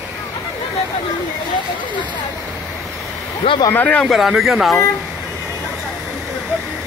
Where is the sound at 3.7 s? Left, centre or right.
Centre.